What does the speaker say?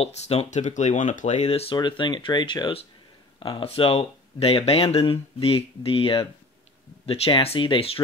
Don't typically want to play this sort of thing at trade shows. So they abandon the chassis. They strip.